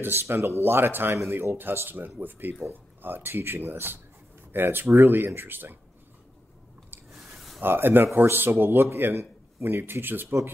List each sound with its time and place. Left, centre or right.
0.0 s speech: right
7.1 s a sound: centre
7.6 s speech: right